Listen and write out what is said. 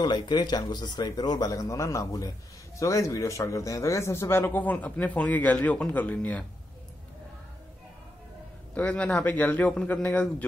Like करें, channel को subscribe करें और बेल आइकन दबाना ना भूलें। So guys video start करते हैं। तो गाइस सबसे पहले आपको अपने फोन की गैलरी ओपन कर लेनी है। तो गाइस मैंने यहाँ पे गैलरी ओपन करने का जो